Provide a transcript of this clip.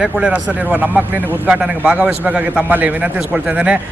ಕೊಳ್ಳೆ ರಸ್ತೆಯಲ್ಲಿರುವ ನಮ್ಮ ಕ್ಲಿನಿಕ್ ಉದ್ಘಾಟನೆಗೆ ಭಾಗವಹಿಸಬೇಕಾಗಿ ತಮ್ಮಲ್ಲಿ ವಿನಂತಿಸಿಕೊಳ್ತಾ ಇದ್ದೇನೆ.